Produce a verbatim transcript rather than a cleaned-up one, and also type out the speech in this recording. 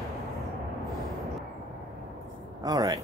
All right.